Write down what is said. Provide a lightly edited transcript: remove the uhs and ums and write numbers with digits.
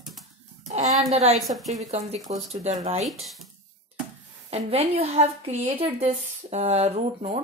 and the right subtree becomes equals to the right. And when you have created this root node,